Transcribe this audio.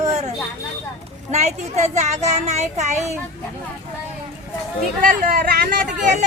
नाही तिथं जागा नाही काही. तिकडं रानात गेले.